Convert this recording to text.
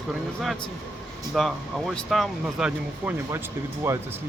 Організацій. Да. А ось там на задньому фоні, бачите, відбувається слідчі.